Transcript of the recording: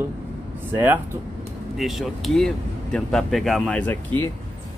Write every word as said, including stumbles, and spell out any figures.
Certo? Deixa eu aqui, tentar pegar mais aqui.